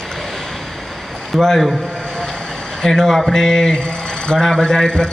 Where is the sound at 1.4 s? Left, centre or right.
Centre.